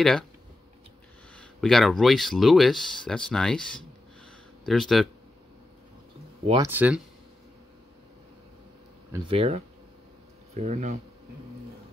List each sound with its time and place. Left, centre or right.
1.3 s speech: centre
6.4 s speech: centre
6.7 s speech: centre
9.1 s speech: centre